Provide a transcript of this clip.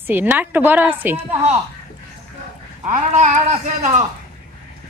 না একটু বড় আছে। আর আছে।